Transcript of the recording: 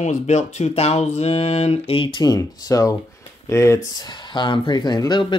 Was built 2018, so it's pretty clean. A little bit.